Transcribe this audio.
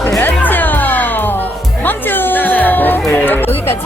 그렇죠. 멈춰. 여기까지.